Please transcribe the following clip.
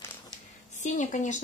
Синий, конечно,